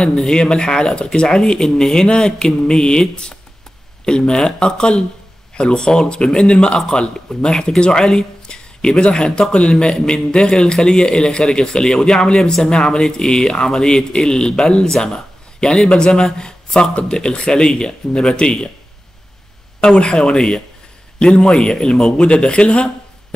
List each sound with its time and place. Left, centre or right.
0.0 s a man's voice: centre
4.0 s speech: centre
19.8 s a man's voice: left